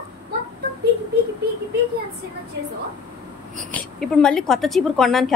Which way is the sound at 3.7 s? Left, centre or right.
Centre.